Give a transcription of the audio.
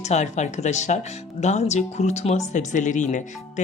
Tarif arkadaşlar. Daha önce kurutma sebzeleriyle.